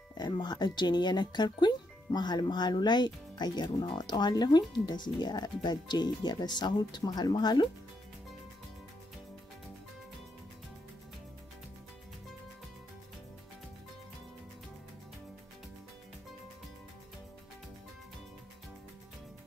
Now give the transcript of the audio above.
እጄን እየነከርኩኝ መሀል መሀሉ ላይ አየሩን አወጣዋለሁኝ። እንደዚህ በእጄ እየበሳሁት መሀል መሀሉን።